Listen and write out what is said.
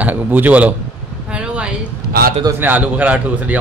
बूचू बोलो। Hello guys. आते तो उसने आलू बुखारा ठूस लिया।